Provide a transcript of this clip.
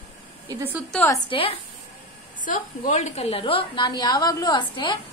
ಇದು ಸುತ್ತು ಅಷ್ಟೇ. So gold colour ನಾನು ಯಾವಾಗ್ಲೂ ಅಷ್ಟೇ.